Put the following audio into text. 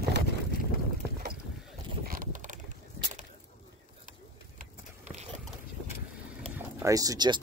I suggest.